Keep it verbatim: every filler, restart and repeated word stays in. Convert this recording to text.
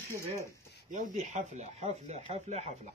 شوف هذه يا ودي، حفلة حفلة حفلة حفلة.